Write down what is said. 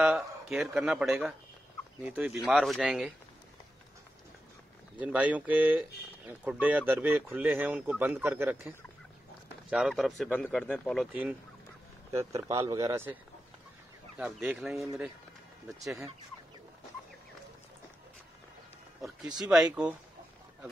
Care करना पड़ेगा, नहीं तो ये बीमार हो जाएंगे। जिन भाइयों के खुड्डे या दरबे खुले हैं उनको बंद करके रखें, चारों तरफ से बंद कर दें पॉलीथीन या तिरपाल वगैरह से। आप देख लें, ये मेरे बच्चे हैं। और किसी भाई को।